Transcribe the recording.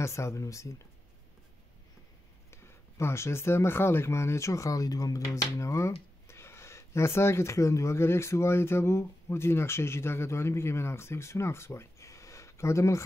یاسا بنووسین. باش، ئێستا ئێمە خاڵێکمان هەیە، چۆن خاڵی دووەم بدۆزینەوە؟ یاسایەکت خوێندووە، ئەگەر x و y هەبوو، وتی نەخشەیەکی تاکە توانی بکەی بە ناقس x و ناقس y. کەواتە من.